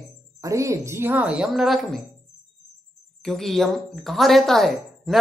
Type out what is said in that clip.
अरे जी हाँ, यम नरक में, क्योंकि यम कहाँ रहता है?